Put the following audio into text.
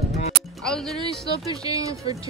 I was literally slow pitching for 2.